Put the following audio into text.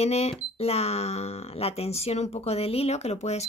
Tiene la tensión un poco del hilo, que lo puedes